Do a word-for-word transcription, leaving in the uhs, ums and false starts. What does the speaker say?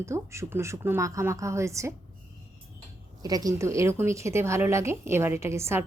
কিন্তু শুকনো শুকনো মাখা মাখা হয়েছে। এটা কিন্তু এরকমই খেতে ভালো লাগে। এবার এটাকে সার্ভ।